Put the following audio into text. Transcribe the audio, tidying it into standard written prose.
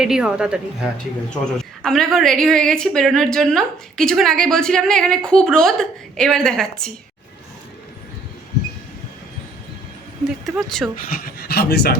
Ready হও তাড়াতাড়ি। হ্যাঁ ঠিক আছে, চল চল। আমরা এখন রেডি হয়ে গেছি বেরোনোর জন্য। কিছুক্ষণ আগে বলছিলাম না এখানে খুব রোদ, এবার দেখাচ্ছি, দেখতে পাচ্ছ? আমি।